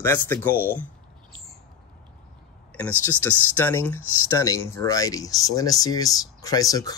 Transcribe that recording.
That's the goal. And it's just a stunning, stunning variety. Selenicereus chrysocarpa.